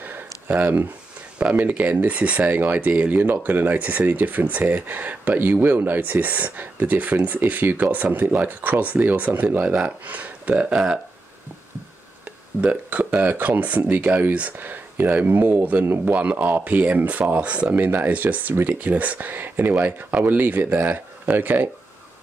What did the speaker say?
But I mean, again, this is saying ideal. You're not going to notice any difference here, but you will notice the difference if you've got something like a Crosley or something like that that constantly goes, you know, more than 1 RPM fast. I mean, that is just ridiculous. Anyway, I will leave it there. Okay.